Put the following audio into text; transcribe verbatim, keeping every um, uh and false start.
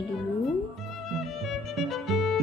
Dulu.